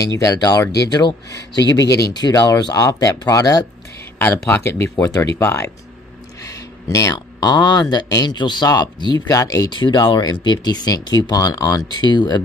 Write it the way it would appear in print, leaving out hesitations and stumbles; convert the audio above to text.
And you got $1 digital, so you'll be getting $2 off that product out of pocket before $35. Now, on the Angel Soft, you've got a $2.50 coupon on two of